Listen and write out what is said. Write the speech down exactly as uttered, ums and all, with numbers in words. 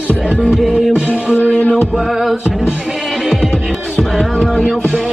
Seven billion people in the world trying to fit in. Smile on your face.